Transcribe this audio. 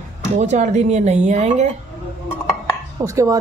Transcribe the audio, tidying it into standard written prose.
2-4 दिन ये नहीं आएंगे, उसके बाद।